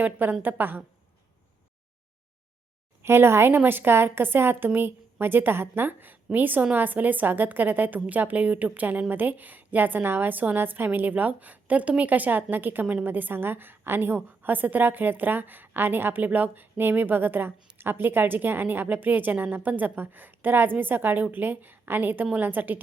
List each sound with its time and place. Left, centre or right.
0.0 s a woman's voice: right
3.0 s a woman's voice: right